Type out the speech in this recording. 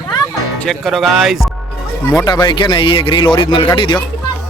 Check કરો guys, મોટા ભાઈ કે ને એ એક રીલ ઓરિજિનલ કાઢી દો.